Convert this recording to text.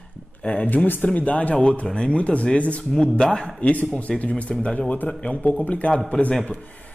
De uma extremidade à outra, né? E muitas vezes mudar esse conceito de uma extremidade à outra é um pouco complicado. Por exemplo,